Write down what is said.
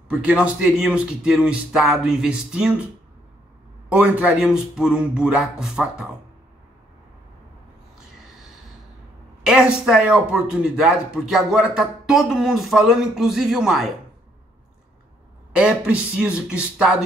Porque nós teríamos que ter um Estado investindo ou entraríamos por um buraco fatal. Esta é a oportunidade, porque agora está todo mundo falando, inclusive o Maia. É preciso que o Estado